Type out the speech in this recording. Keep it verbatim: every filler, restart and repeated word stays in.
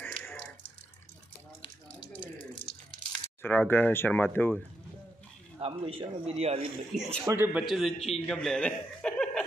सुरागा शर्माते हुए। हम बिरयानी छोटे बच्चे से च्युइंगम ले रहे हैं।